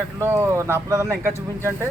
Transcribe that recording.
లో నప్పలేదన్నా ఇంకా చూపించంటే.